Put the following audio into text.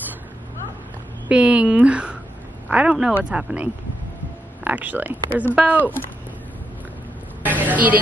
Being, I don't know what's happening, actually. There's a boat. Eating.